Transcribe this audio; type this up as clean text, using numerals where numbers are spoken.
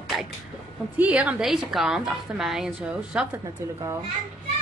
Kijk, want hier aan deze kant, achter mij en zo, zat het natuurlijk al.